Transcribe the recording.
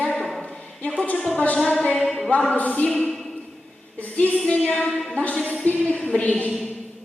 Я хочу побажати вам усім здійснення наших спільних мрій.